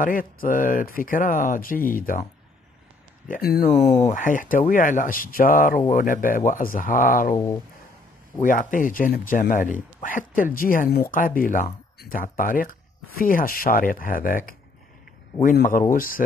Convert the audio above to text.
الشريط الفكرة جيدة، لأنه حيحتوي على أشجار وأزهار ويعطيه جانب جمالي، وحتى الجهة المقابلة نتاع الطريق فيها الشريط هذاك وين مغروس.